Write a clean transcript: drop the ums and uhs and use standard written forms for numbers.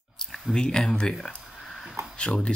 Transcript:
VMware. So this